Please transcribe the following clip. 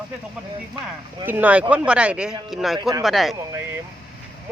กินหน่อยคนบ่ได้เด้กินหน่อยคนบ่ได้